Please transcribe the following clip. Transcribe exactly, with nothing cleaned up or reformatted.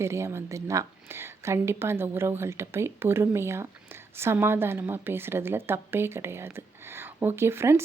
தெரிய வந்துன்னா கண்டிப்பாக அந்த உறவுகள்கிட்ட போய் பொறுமையாக சமாதானமாக பேசுகிறதுல தப்பே கிடையாது. Okay friends.